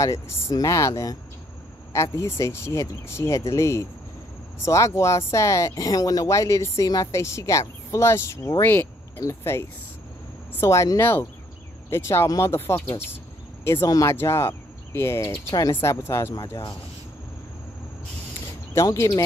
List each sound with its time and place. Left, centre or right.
0.0 s speech: left
8.6 s cricket: left
9.2 s speech: left
11.0 s speech: left
12.5 s speech: left
13.8 s speech: left
14.1 s speech: left
19.1 s speech: left